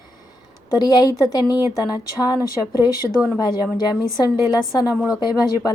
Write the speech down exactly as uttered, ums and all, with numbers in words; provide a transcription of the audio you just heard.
तर या इथं त्यांनी येताना छान अशा फ्रेश दोन भाज्या, म्हणजे आम्ही संडेला सणामुळं काही भाजीपाला.